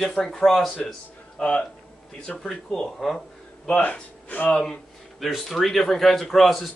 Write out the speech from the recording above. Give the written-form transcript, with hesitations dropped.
Different crosses. These are pretty cool, huh? But there's three different kinds of crosses.